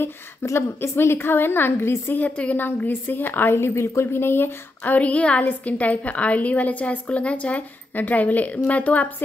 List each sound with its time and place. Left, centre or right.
0.0 s a woman's voice: left